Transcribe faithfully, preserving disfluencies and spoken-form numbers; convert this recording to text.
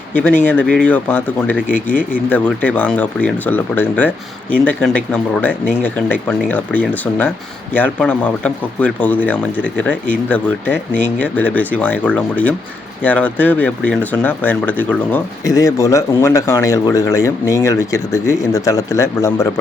இப்போ நீங்கள் இந்த வீடியோவை பார்த்து கொண்டிருக்கீங்க, இந்த வீட்டை வாங்க அப்படின்னு சொல்லப்படுகின்ற இந்த கண்டெக்ட் நம்பரோட நீங்கள் கண்டெக்ட் பண்ணீங்க அப்படின்னு சொன்னால் யாழ்ப்பாணம் மாவட்டம் கொக்குவில் பகுதியில் அமைஞ்சிருக்கிற இந்த வீட்டை நீங்கள் விலைபேசி வாங்கிக்கொள்ள முடியும். யாராவது தேவை அப்படின்னு சொன்னால் பயன்படுத்தி கொள்ளுங்க. இதே போல் உங்களோட காணிகள் வீடுகளையும் நீங்கள் விற்கிறதுக்கு இந்த தளத்தில் விளம்பரப்படுத்த.